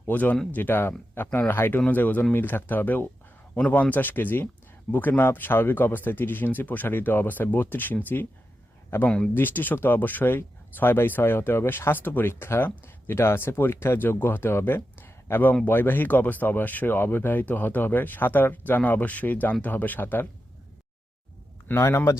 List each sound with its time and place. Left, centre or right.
0.1 s speech: left
9.0 s speech: centre
9.3 s speech: left
21.8 s speech: left